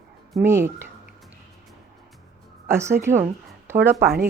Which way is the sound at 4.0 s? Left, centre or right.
Right.